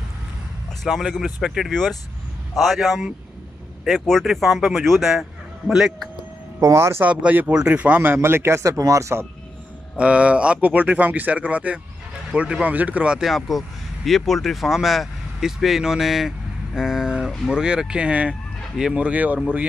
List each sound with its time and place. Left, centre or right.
0.8 s speech: centre
6.6 s speech: right
7.1 s speech: right
8.7 s speech: right
9.9 s speech: centre
12.6 s speech: right
13.2 s speech: centre; by 19.7 s right